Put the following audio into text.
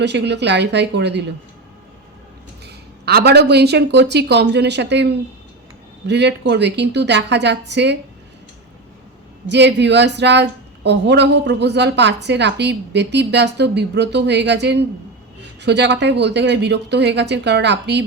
সেগুলো ক্লারিফাই করে দিল। আবারও মেনশন করছি, কমজনের সাথে রিলেট করবে, কিন্তু দেখা যাচ্ছে যে ভিউয়ার্সরা অহরহ প্রপোজাল পাচ্ছেন, আপনি ব্যতিব্যস্ত বিব্রত হয়ে গেছেন, সোজা কথায় বলতে গেলে বিরক্ত হয়ে গেছেন, কারণ আপনি।